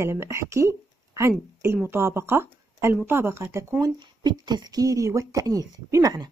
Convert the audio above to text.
لما أحكي عن المطابقة، المطابقة تكون بالتذكير والتأنيث، بمعنى.